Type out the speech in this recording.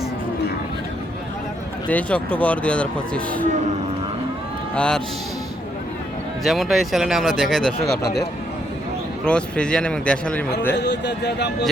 23 October 2025। আর যেমনটা এই চ্যানেলে আমরা দেখাই দর্শক আপনাদের, ক্রস ফ্রিজিয়ান এবং দেশালের মধ্যে।